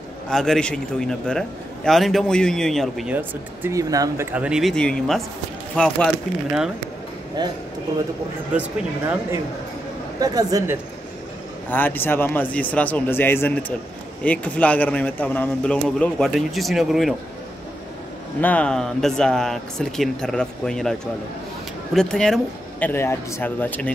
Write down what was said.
አገሬ ሸኝተውኝ ነበረ። ያው እኔም ደግሞ እዩኝ እዩኝ አልኩኝ፣ ጽድት ብዬ ምናምን በቃ በእኔ ቤት እዩኝ ማስ ፏፏ አልኩኝ ምናምን፣ ጥቁር በጥቁር ለበስኩኝ ምናምን፣ እዩ በቃ ዘነጥኩ። አዲስ አበባማ እዚህ የስራ ሰው እንደዚህ አይዘንጥም፣ ይሄ ክፍለ ሀገር ነው የመጣ ምናምን ብለው ጓደኞቼ ሲነግሩኝ ነው። እና እንደዛ ስልኬን ተረፍኩኝ እላችኋለሁ። ሁለተኛ ደግሞ ኧረ አዲስ አበባ ጭንቅ።